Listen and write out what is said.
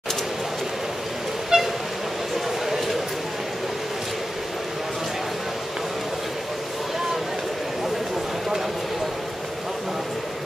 (no speech)